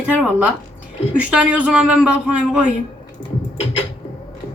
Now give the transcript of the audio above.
Yeter valla. 3 tane o zaman ben balkona bir koyayım.